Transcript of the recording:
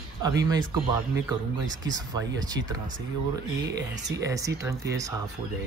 अभी मैं इसको बाद में करूँगा इसकी सफाई अच्छी तरह से, और ये ऐसी ऐसी ट्रंक ये साफ़ हो जाएगा।